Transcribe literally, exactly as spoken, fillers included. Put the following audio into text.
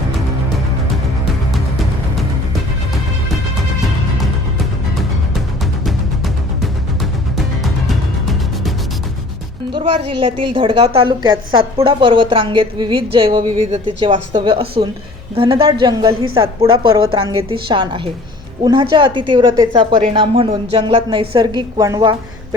नंदुरबार जिल्ह्यातील धडगाव तालुक्यात सातपुडा पर्वतरांगेत विविध जैवविविधतेचे वास्तव्य असून घनदाट जंगल ही सातपुडा पर्वतरांगेतील शान आहे. उन्हाच्या अतितीव्रतेचा परिणाम म्हणून जंगलात नैसर्गिक वणवा.